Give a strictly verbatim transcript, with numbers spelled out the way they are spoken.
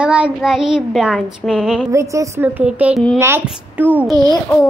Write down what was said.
वाली ब्रांच में, which is located next to A O.